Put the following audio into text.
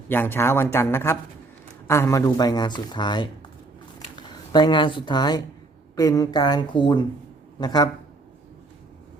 อย่างช้าวันจันทร์นะครับ อ่ะมาดูใบงานสุดท้าย ใบงานสุดท้ายเป็นการคูณนะครับ